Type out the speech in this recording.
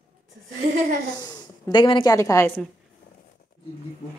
देख मैंने क्या लिखा है इसमें।